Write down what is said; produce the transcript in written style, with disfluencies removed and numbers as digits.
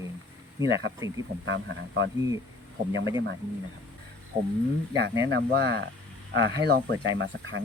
นี่แหละครับสิ่งที่ผมตามหาตอนที่ผมยังไม่ได้มาที่นี่นะครับ ผมอยากแนะนำว่า ให้ลองเปิดใจมาสักครั้ง